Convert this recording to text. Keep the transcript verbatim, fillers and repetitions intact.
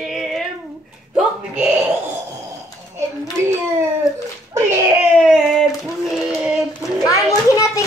I'm looking at the